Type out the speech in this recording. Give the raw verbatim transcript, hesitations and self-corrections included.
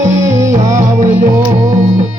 આવજો.